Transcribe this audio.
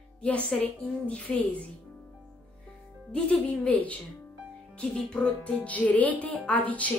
di essere indifesi. Ditevi invece che vi proteggerete a vicenda.